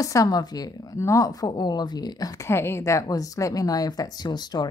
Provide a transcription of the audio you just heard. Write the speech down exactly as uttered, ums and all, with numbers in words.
Some of you, not for all of you, okay? That was, let me know if that's your story.